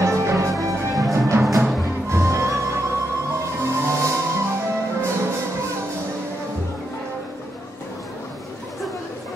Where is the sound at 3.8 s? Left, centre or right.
Right.